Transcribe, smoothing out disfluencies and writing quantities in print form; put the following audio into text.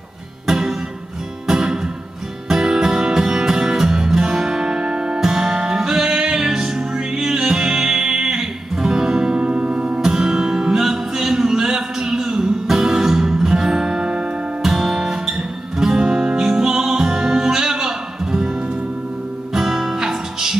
And there's really nothing left to lose. You won't ever have to choose.